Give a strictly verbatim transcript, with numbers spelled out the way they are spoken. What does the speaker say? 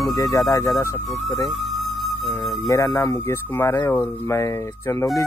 मुझे ज़्यादा से ज़्यादा सपोर्ट करें। मेरा नाम मुकेश कुमार है और मैं चंदौली।